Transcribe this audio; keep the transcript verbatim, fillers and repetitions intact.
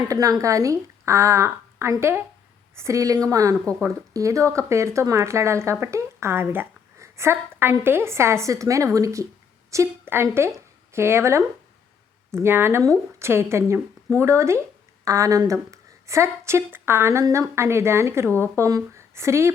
అంటున్నాం కానీ ఆ అంటే స్త్రీలింగం అని అనుకోకూడదు. ఏదో ఒక పేరుతో మాట్లాడాలి కాబట్టి ఆవిడ. సత్ అంటే శాశ్వతమైన ఉనికి, చిత్ అంటే కేవలం జ్ఞానము, చైతన్యం, మూడోది ఆనందం. సత్ చిత్ ఆనందం అనే దానికి రూపం శ్రీ.